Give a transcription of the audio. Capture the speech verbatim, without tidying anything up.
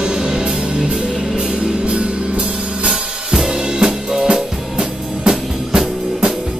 (no speech)